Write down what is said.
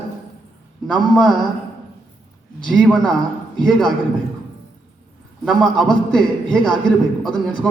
ನಮ್ಮ ಜೀವನ ಹೇಗಾಗಿರಬೇಕು, ನಮ್ಮ ಅವಸ್ಥೆ ಹೇಗಾಗಿರಬೇಕು, ಅದನ್ನು ನೆನೆಸ್ಕೊ.